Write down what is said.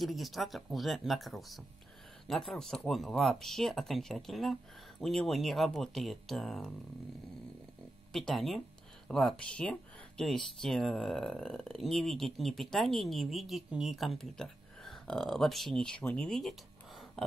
Регистратор уже накрылся. Накрылся он вообще окончательно. У него не работает питание вообще. То есть не видит ни питание, не видит ни компьютер. Вообще ничего не видит.